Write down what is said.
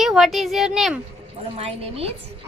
What is your name? বলো, my name is.